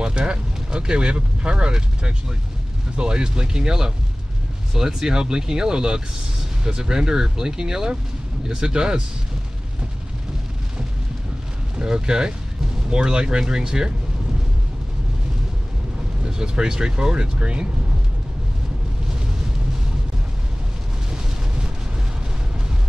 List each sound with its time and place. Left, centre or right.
0.0 s speech: right
11.8 s speech: centre
16.3 s speech: centre